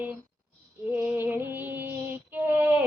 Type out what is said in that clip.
ಏಳಿಕೆ.